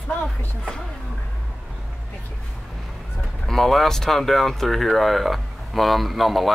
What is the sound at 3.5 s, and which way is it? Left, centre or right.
Speech, centre.